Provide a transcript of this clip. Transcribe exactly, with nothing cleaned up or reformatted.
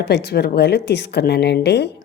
పచ్చిమిరపకాయలు తీసుకున్నానండి.